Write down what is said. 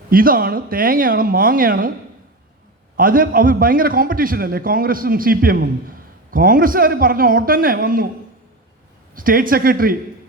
ഇതാണ് തേങ്ങയാണ് മാങ്ങയാണ്. അത് അവർ ഭയങ്കര കോമ്പറ്റീഷൻ അല്ലേ കോൺഗ്രസും CPM-ഉം. കോൺഗ്രസ്സുകാർ പറഞ്ഞ ഉടനെ വന്നു സ്റ്റേറ്റ് സെക്രട്ടറി.